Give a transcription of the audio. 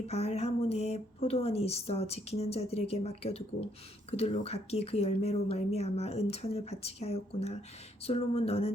바알하몬에 포도원이 있어 지키는 자들에게 맡겨두고 그들로 각기 그 열매로 말미암아 은 1,000을 바치게 하였구나. 솔로몬 너는.